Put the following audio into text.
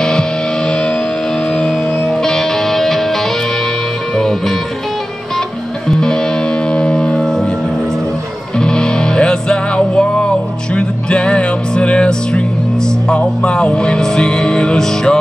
Oh, baby. Oh, yeah, baby, let's do it. As I walk through the damn city streets, on my way to see the show.